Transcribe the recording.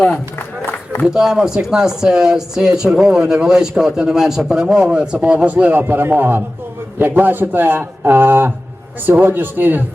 Вітаємо всіх нас з цією черговою невеличкою, але тим не менше перемогою. Це була важлива перемога. Як бачите, сьогоднішній